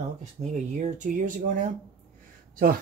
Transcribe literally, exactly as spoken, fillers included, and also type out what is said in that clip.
I guess maybe a year, two years ago now. So.